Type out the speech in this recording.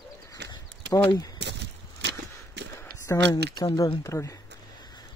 Poi stiamo iniziando ad entrare.